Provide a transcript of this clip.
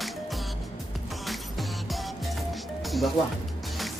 Bawang.